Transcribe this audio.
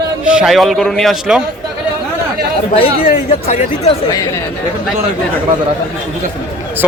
সাইওয়াল গরু নিয়ে আসলো।